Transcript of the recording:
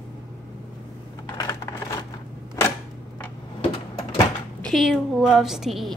He loves to eat.